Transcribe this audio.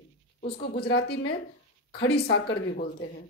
उसको गुजराती में खड़ी साकर भी बोलते हैं।